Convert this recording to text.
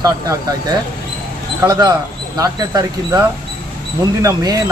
ಉದ್ಘಾಟನೆ ಆಗ್ತಾ ಇದೆ. ಕಳೆದ 4ನೇ ತಾರೀಕಿಂದ ಮುಂದಿನ ಮೇ.